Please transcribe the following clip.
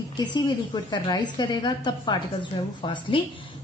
किसी भी लिक्विड का राइज करेगा तब पार्टिकल्स जो है वो फास्टली।